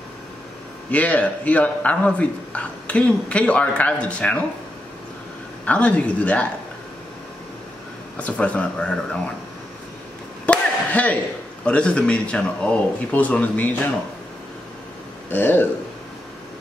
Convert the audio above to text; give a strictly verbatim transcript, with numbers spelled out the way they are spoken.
Yeah, he. I don't know if he can. You, can you archive the channel? I don't know if you could do that. That's the first time I've ever heard of that one. But hey, oh, this is the main channel. Oh, he posted on his main channel. Oh.